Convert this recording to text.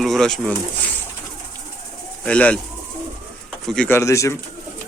Uğraşmayalım. Helal. Fuki kardeşim.